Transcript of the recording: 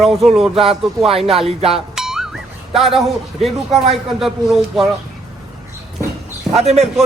છું લોટા તો તું આઈને આલી જા. તારે હું રેડું કરવા કંદર તું રહું પડે. આ તે મેં.